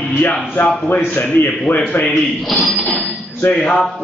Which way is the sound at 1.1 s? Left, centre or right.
Left.